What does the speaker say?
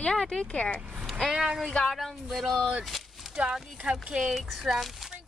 Yeah, daycare. And we got them little doggy cupcakes from